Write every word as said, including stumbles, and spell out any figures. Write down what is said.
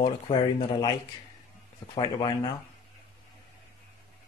Aquarium that I like for quite a while now.